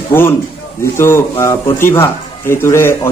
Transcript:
গুণ, যিটো প্ৰতিভা, সেইটোৰে।